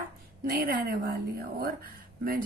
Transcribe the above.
नहीं रहने वाली है। और मैं।